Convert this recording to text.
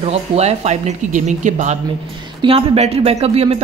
Drop हुआ है 5 minute की गेमिंग के बाद में। तो यहाँ पे बैटरी बैकअप भी हमें।